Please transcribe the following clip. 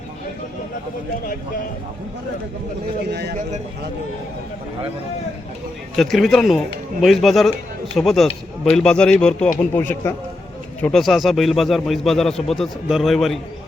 शेतकरी मित्रांनो, म्हैस बाजार सोबतच बैल बाजारही भरतो. आपण पाहू शकता, छोटासा असा बैल बाजार म्हैस बाजारासोबतच दर रविवारी.